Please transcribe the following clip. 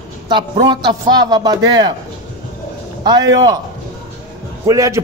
Tá pronta a fava, Badeco. Aí, ó. Colher de